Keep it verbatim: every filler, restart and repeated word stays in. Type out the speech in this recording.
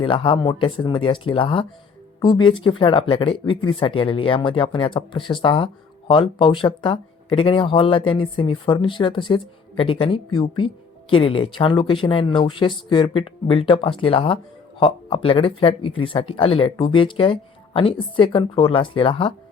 हा मोठ्या साईजमध्ये असलेला हा to be H K flat आपल्याकडे विक्रीसाठी आलेला आहे. यामध्ये आपण याचा प्रशस्त हा हॉल पाहू शकता. या ठिकाणी या हॉलला त्यांनी सेमी फर्निचर तसेच या ठिकाणी P O P केलेली आहे. छान लोकेशन आहे. नऊशे square feet built up असलेला हा हॉ आपल्याकडे फ्लॅट विक्रीसाठी आलेला आहे. To be H के आहे आणि सेकंड फ्लोअरला असलेला हा.